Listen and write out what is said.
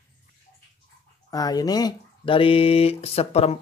Nah, ini dari